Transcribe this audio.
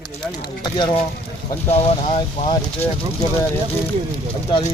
1155, 60, 5, 70, 75, 80, 85.